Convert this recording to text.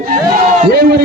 ఏ ఊరి?